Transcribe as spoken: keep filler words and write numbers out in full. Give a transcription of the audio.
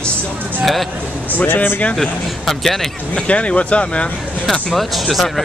Hey. What's your name again? I'm Kenny. Kenny, what's up, man? Not much. Just getting ready.